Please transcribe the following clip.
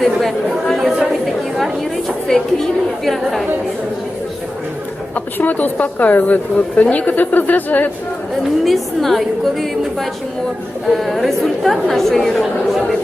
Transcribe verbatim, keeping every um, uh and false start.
Себе і зробити такі гарні речі, це квілінг, пірографія. А почему это успокаивает? Вот некоторых раздражает. Не знаю, коли ми бачимо е, результат нашої роботи.